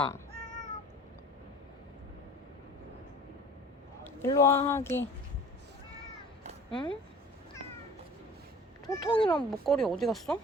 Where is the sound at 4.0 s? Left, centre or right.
Centre.